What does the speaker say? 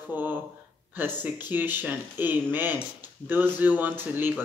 For persecution. Amen. Those who want to live a